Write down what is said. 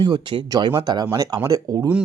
হচ্ছে জয় মা তারা, মানে আমাদের অরুণ।